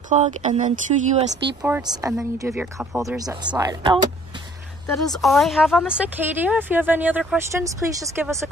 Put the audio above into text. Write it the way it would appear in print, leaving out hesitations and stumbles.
Plug, and then two USB ports, and then you do have your cup holders that slide out. That is all I have on this Acadia. If you have any other questions, please just give us a